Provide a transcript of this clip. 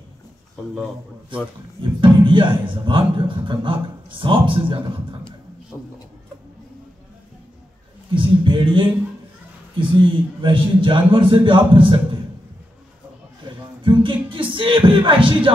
ये भेड़िया है, जबान जो खतरनाक है, सांप से ज्यादा खतरनाक है। किसी भेड़िए, किसी वहशी जानवर से भी आप बच सकते हैं, क्योंकि किसी भी वहशी।